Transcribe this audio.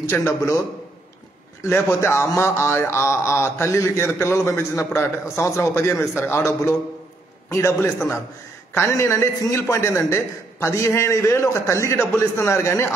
Pension డబ్బులు, లేకపోతే ఆ అమ్మ ఆ తల్లికి ఏదో పిల్లలు పంపించినప్పుడు సంవత్సరం 15 ఇస్తారు ఆ డబ్బులు, ఈ డబ్బులు ఇస్తున్నారు. కానీ నేనంటే సింగిల్ పాయింట్ ఏంటంటే 15,000 ఒక తల్లికి డబ్బులు ఇస్తున్నారు, కానీ.